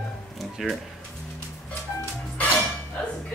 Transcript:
And here. That's good.